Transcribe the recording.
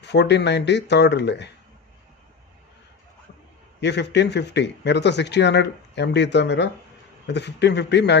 1490 third relay. ये 1550 मेरा तो 1600 MD था मेरा, मैं तो 1550।